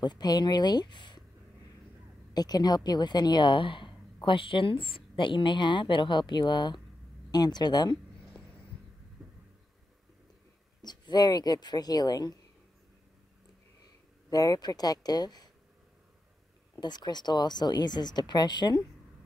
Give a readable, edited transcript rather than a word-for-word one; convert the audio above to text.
With pain relief. It can help you with any questions that you may have. It'll help you answer them. It's very good for healing. Very protective. This crystal also eases depression.